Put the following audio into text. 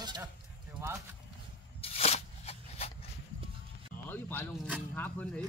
Ở với phải luôn há phân.